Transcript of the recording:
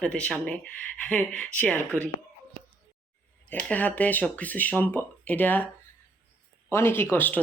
আপনাদের সামনে শেয়ার করি। একা হাতে সব কিছু সম্ভব, এটা অনেকই কষ্ট।